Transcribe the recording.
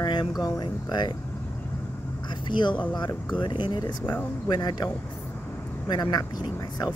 I am going, but I feel a lot of good in it as well when I'm not beating myself.